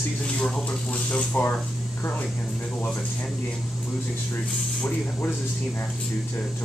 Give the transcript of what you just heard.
Season you were hoping for so far, currently in the middle of a 10-game losing streak. What does this team have to do to